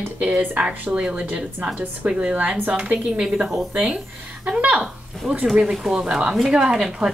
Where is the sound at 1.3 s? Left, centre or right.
Centre.